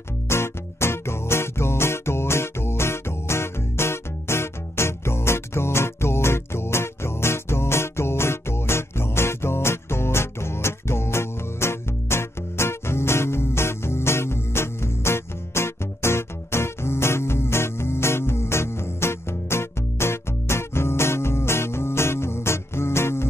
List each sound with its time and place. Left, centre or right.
0.3 s music: left